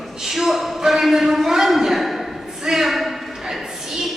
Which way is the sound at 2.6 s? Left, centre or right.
Centre.